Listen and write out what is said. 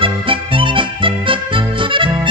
(no speech)